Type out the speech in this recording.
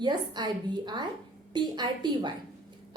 SIBITITY.